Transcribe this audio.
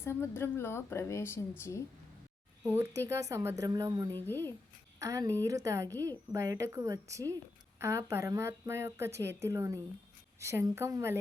సముద్రంలో ప్రవేశించి పూర్తిగా సముద్రంలో మునిగి ఆ నీరు తాగి బయటకు వచ్చి ఆ పరమాత్మ యొక్క చేతిలోని శంఖం వలె.